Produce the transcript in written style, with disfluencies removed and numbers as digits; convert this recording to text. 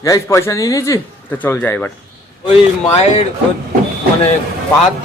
Guys পয়সা নিয়ে নিয়েছি, তো চল যাই এবার। ওই মায়ের মানে পাত।